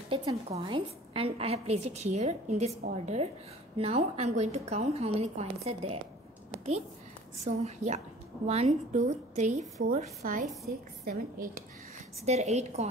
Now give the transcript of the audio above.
Collected some coins and I have placed it here in this order. Now I'm going to count how many coins are there. Okay, so yeah, 1, 2, 3, 4, 5, 6, 7, 8. So there are 8 coins.